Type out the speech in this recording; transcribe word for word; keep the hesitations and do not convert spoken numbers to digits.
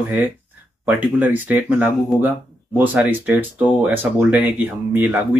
है particular state में लागू होगा। बहुत सारे स्टेट्स तो ऐसा बोल रहे हैं कि हम ये लागू ही।